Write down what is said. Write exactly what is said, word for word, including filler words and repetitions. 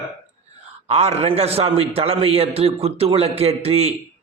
R Rangasamy தலைமையேற்று குத்துவிளக்கேற்றி.